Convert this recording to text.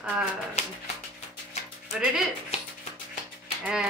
But it is.